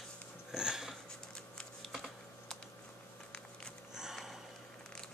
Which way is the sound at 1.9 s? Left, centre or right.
Centre.